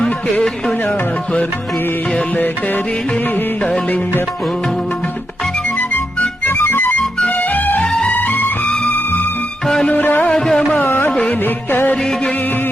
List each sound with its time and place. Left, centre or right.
0.0 s music: centre
0.9 s music: left
2.3 s music: left
5.9 s music: left
10.3 s carnatic music: centre
10.8 s music: left
11.1 s music: left
11.4 s music: left